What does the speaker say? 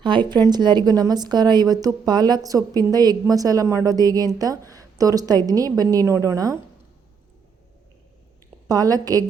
Hi friends, ಎಲ್ಲರಿಗೂ ನಮಸ್ಕಾರ. ಇವತ್ತು ಪಾಲಕ್ ಸೊಪ್ಪಿಂದ ಎಗ್ ಮಸಾಲ ಮಾಡೋದು ಹೇಗೆ ಅಂತ ತೋರಿಸ್ತಾ ಇದ್ದೀನಿ, ಬನ್ನಿ ನೋಡೋಣ. ಪಾಲಕ್ ಎಗ್.